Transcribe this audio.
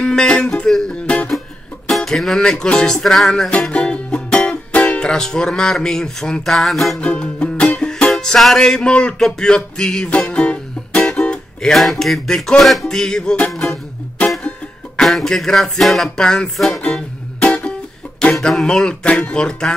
In mente che non è così strana trasformarmi in fontana. Sarei molto più attivo e anche decorativo, anche grazie alla panza che dà molta importanza.